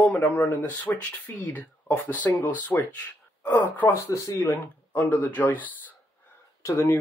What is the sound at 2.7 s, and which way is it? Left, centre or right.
Speech, left.